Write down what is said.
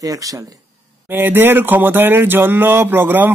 সালে। মেয়েদের ক্ষমতায়নের জন্য প্রোগ্রাম।